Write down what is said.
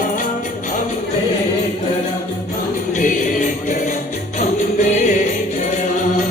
Ambedkar, Ambedkar, Ambedkar.